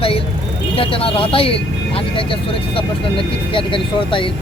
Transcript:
येईल, विद्यार्थ्यांना राहता येईल आणि त्यांच्या सुरक्षेचा प्रश्न नक्कीच या ठिकाणी सोडता येईल.